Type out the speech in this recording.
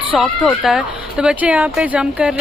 Soft होता है। तो बच्चे यहाँ पे जंप कर रहे।